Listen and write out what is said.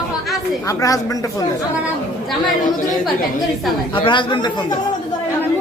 আছে। আপনার হাজবেন্ডের ফোন দেন। আমার জামাই নদীর পার ভ্যান গাড়ি চালায়। আপনার হাজবেন্ডের ফোন দেন। আমার।